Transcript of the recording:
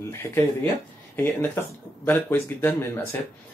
الحكاية دي هي انك تاخد بالك كويس جدا من المقاسات.